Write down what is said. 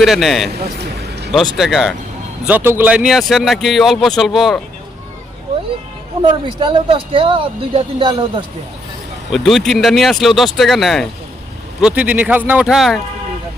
করে নেয়? 10 টাকা। যতগুলাই নিয়ে আসেন নাকি অল্প স্বল্প? ওই 15-20টা হলেও 10 টাকা, আর দুইটা তিনটা হলেও 10 টাকা। ওই দুই তিনটা নিয়ে আসলেও 10 টাকা নেয়। প্রতিদিনই খাজনা ওঠায়?